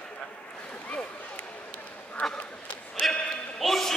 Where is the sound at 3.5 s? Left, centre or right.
Centre.